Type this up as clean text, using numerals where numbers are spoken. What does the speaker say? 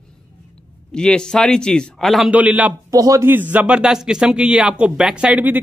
ये सारी चीज अल्हम्दुलिल्लाह बहुत ही जबरदस्त किस्म की। ये आपको बैक साइड भी।